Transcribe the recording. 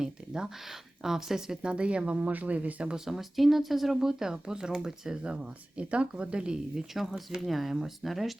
Да? А Всесвіт надає вам можливість або самостійно це зробити, або зробить це за вас. І так, водолії, від чого звільняємось? Нарешті.